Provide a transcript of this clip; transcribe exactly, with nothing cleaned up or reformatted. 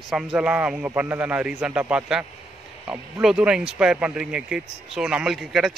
Sums எல்லாம் அவங்க பண்ணதை நான் ரீசெண்டாக பார்த்தேன். அவ்வளோ தூரம் இன்ஸ்பயர் பண்ணுறீங்க கிட்ஸ். ஸோ நம்மளுக்கு கிடைச்ச.